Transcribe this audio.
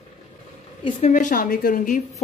इसमें मैं शामिल करूंगी।